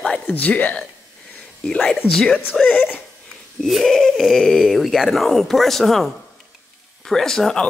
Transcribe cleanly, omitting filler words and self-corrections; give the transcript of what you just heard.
Like the jet. You like the jet, twin? Yeah, we got it on pressure, huh? Pressure. Oh,